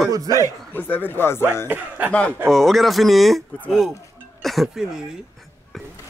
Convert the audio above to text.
Bondye. Mwen se 23 ans, hein. Mal. Oh, ou gentan fini? Oh, fini, wi.